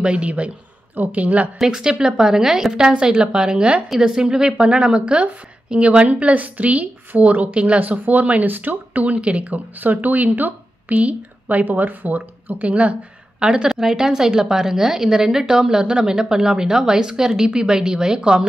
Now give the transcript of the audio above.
By dy. ஓகேங்களா? Next ஸ்டெப்பில் பாருங்கள், லெஃப்ட் ஹேண்ட் சைடில் பாருங்கள், இதை சிம்பிளிஃபை பண்ணால் நமக்கு இங்கே 1 + 3 4. ஓகேங்களா? ஸோ 4 - 2 2ன்னு கிடைக்கும். So 2 into p y power 4. ஓகேங்களா? அடுத்து ரைட் ஹேண்ட் சைடில் பாருங்கள், இந்த ரெண்டு டேர்மில் இருந்து நம்ம என்ன பண்ணலாம் அப்படின்னா y square dp by dy common.